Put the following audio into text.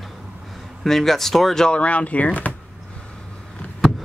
And then you've got storage all around here.